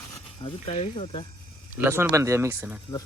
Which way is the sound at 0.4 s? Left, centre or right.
Left.